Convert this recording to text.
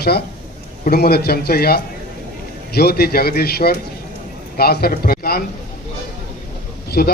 Kudumula Chenchaiah, Jyothi Jagadishwar, Dasari Prashanth, Sudha.